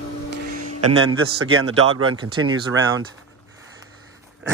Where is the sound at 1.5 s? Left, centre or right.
Right.